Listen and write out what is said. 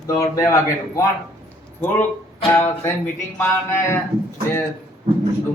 1:30-2 વાગેનું, પણ થોડુંક ત્યાં મિટિંગમાં ને જે.